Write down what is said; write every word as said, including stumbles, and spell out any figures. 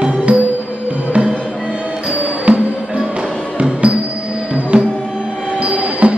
(no speech)